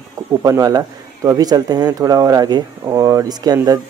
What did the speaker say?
Open वाला। तो अभी चलते हैं थोड़ा और आगे और इसके अंदर।